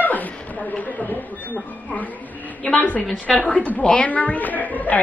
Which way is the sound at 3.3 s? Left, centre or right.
Left.